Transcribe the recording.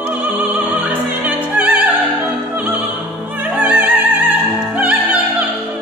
(no speech)